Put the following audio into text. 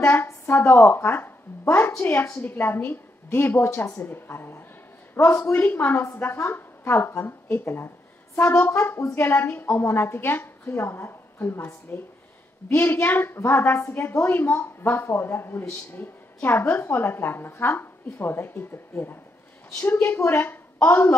Sadoqat barcha yaxshiliklarning debochasi deb qaraladi. Rostgo'ylik ma'nosida ham talqin etiladi. Sadoqat o'zgalarning omonatiga xiyonat qilmaslik, bergan va'dasiga doimo vafoda bo'lishlik kabi holatlarni ham ifoda etib beradi. Shunga ko'ra Alloh.